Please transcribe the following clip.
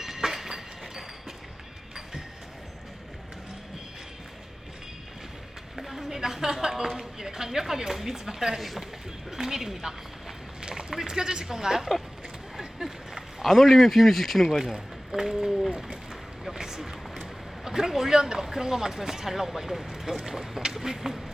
감사합니다. 너무 웃기네. 강력하게 올리지 말아야 되고. 비밀입니다. 비밀 지켜주실 건가요? 안 올리면 비밀 지키는 거죠. 오, 역시. 아, 그런 거 올렸는데 막 그런 것만 조회수 잘 나오고 막 이러고.